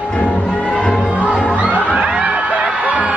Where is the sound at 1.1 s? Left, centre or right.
Right.